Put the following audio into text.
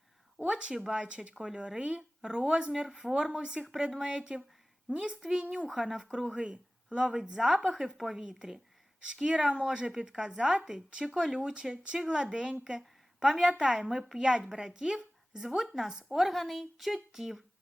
Очі бачать кольори, розмір, форму всіх предметів, ніс твій нюха навкруги, ловить запахи в повітрі. Шкіра може підказати, чи колюче, чи гладеньке. Пам'ятай, ми п'ять братів, звуть нас органи чуттів.